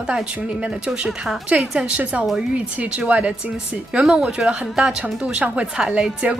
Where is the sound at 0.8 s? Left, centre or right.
Centre.